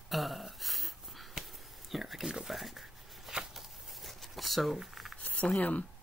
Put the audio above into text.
Here, I can go back. So, Flam.